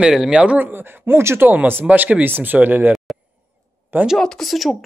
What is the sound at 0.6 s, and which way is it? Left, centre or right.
Speech, right.